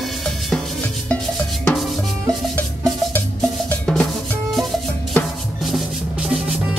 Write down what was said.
(no speech)